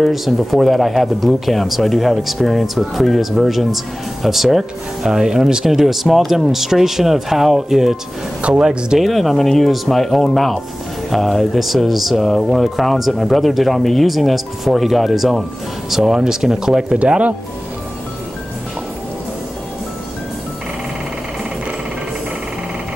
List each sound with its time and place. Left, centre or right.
0.0 s speech: centre
9.0 s speech: centre
17.0 s speech: right